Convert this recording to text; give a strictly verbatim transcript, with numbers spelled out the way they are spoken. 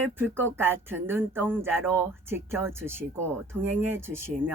불꽃 같은 눈동자로 지켜주시고 동행해 주시며.